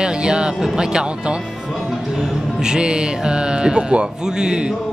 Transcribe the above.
Il y a à peu près 40 ans. J'ai Et pourquoi? Voulu.